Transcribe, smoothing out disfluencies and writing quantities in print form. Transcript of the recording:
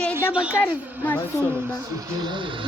Şeyde bakarız maç sonunda.